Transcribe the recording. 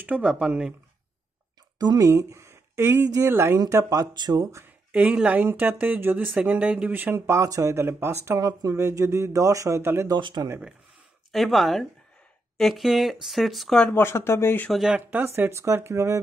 ব্যাপার নেই। তুমি এই যে লাইনটা পাচ্ছ, এই লাইনটাতে যদি সেকেন্ডারি ডিভিশন 5 হয় তাহলে 5টা মাপ নেবে, যদি 10 হয় তাহলে 10টা নেবে। এবার একে সেট স্কোয়ার বসাতে হবে, এই সোজা একটা সেট স্কোয়ার কীভাবে।